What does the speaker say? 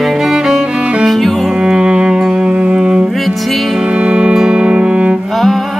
Purity.